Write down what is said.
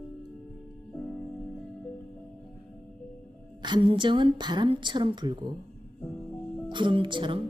감정은 바람처럼 불고 구름처럼